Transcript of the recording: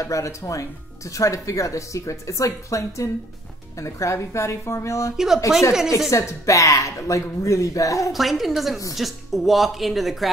Ratatoing to try to figure out their secrets. It's like Plankton and the Krabby Patty formula. Yeah, but Plankton except bad, like really bad. Plankton doesn't just walk into the